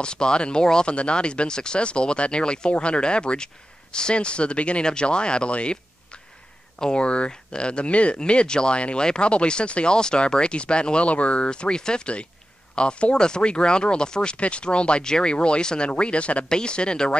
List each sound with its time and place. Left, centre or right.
0.0 s speech: left
6.8 s speech: left